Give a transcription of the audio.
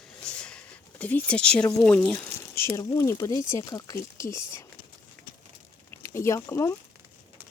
Подивіться, червоні. Червоні, подивіться, яка кість. Як вам?